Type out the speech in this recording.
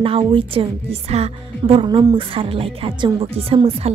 Naui chwng kisa borokno mwsa rwlaikha, chwngbo kisa mwsa.